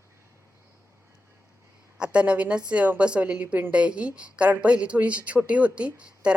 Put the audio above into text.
आता नवीनच बसवलेली पिंड आहे ही, कारण पहिली थोडीशी छोटी होती. तर.